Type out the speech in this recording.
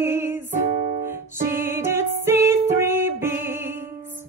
She did see three bees.